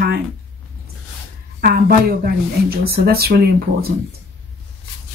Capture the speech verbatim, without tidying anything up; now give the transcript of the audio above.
Time um, by your guardian angels. So that's really important.